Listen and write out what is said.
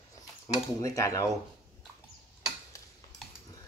เอามาปรุงใส่กันเอา